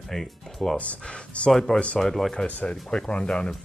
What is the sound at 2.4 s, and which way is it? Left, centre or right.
Speech, left.